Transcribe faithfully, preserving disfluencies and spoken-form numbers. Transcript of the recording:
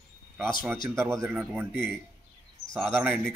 రాష్ట్రం వచ్చిన తర్వాత జరిగినటువంటి సాధారణ ఎన్నిక.